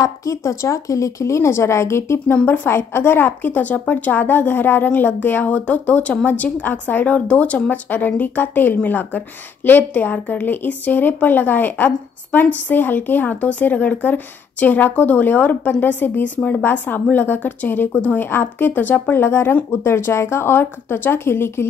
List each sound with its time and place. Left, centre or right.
0.0 s speech: left
2.2 s speech: left